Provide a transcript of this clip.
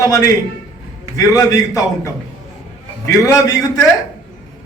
అని విర్ర వీగుతూ ఉంటాం. విర్ర వీగితే.